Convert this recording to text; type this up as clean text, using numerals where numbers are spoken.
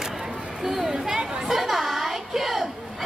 둘, 셋, 스마이 큐!